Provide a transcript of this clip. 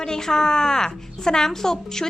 วัสดีค่ะ สนามศุภชุ